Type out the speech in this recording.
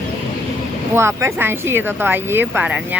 ဟိုက ပိုက်ဆံရှိတော်တော် အရေးပါတယ်။